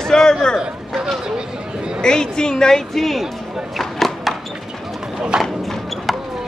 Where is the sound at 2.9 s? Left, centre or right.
Centre.